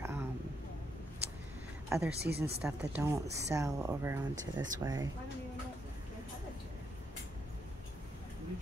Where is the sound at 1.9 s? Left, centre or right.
Centre.